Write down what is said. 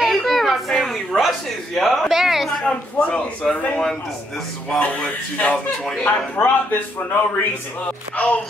My family rushes, yo. Embarrassing. So everyone, this is Wildwood 2021. I brought this for no reason. Oh.